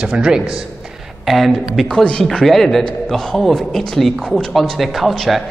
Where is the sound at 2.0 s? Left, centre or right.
Centre.